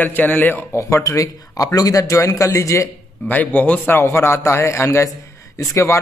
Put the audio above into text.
Channel है offer trick, आप लोग इधर ज्वाइन कर लीजिए भाई, बहुत सारा ऑफर आता है। एंड गाइस इसके बारे